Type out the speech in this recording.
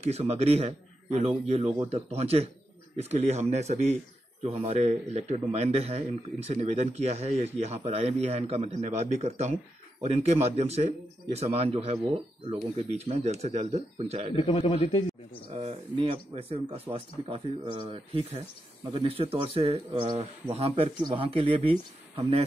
की सामग्री है ये लोगों तक पहुंचे, इसके लिए हमने सभी जो हमारे इलेक्टेड नुमाइंदे हैं इनसे निवेदन किया है। ये यहाँ पर आए भी हैं, इनका मैं धन्यवाद भी करता हूँ और इनके माध्यम से ये सामान जो है वो लोगों के बीच में जल्द से जल्द पहुंचाया जाए। विक्रमादित्य जी। नहीं, अब वैसे उनका स्वास्थ्य भी काफ़ी ठीक है, मगर निश्चित तौर से वहाँ के लिए भी हमने।